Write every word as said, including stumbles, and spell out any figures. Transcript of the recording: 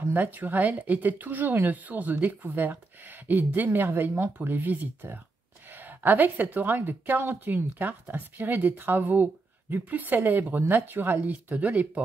Naturel était toujours une source de découverte et d'émerveillement pour les visiteurs. Avec cet oracle de quarante et une cartes inspiré des travaux du plus célèbre naturaliste de l'époque,